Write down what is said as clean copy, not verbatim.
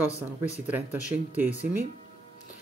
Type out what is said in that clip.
Costano questi 30 centesimi.